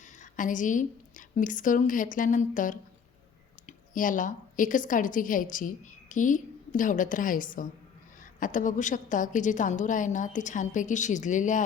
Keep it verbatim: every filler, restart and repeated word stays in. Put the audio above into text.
आणि जी मिक्स करून घेतल्यानंतर याला एकच काळजी घ्यायची की ढवळत राहायचं. आता बघू शकता की जे तांदूळ आहे ना ते छानपैकी शिजलेले आहे.